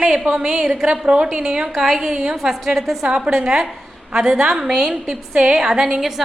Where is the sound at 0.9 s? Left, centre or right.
Right.